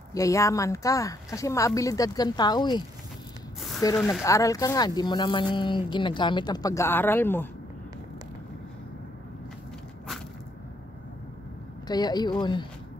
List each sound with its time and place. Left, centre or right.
0.1 s speech: centre
3.8 s speech: centre
11.9 s speech: centre